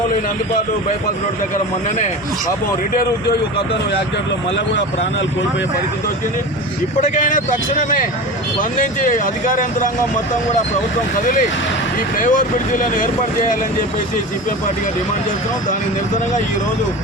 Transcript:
Nandipadu bypass road దగ్గర మొన్ననే పాపం రిటైర్ ఉద్యోగి ఒక అతను యాక్సిడెంట్లో మళ్ళీ కూడా ప్రాణాలు కోల్పోయే పరిస్థితి వచ్చింది. ఇప్పటికైనా తక్షణమే స్పందించి అధికార యంత్రాంగం మొత్తం కూడా ప్రభుత్వం కదిలి ఈ ఫ్లైఓవర్ బ్రిడ్జిలను ఏర్పాటు చేయాలని చెప్పేసి సిపిఎం పార్టీగా డిమాండ్ చేస్తున్నాం. దానికి నిరసనగా ఈ రోజు